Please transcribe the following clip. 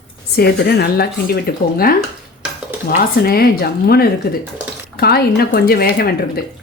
சேர்த்துட்டு நல்லா கிண்டி விட்டுக்கோங்க. வாசனை ஜம்முன்னு இருக்குது. காய் இன்னும் கொஞ்சம் வேக வேண்டியிருக்குது.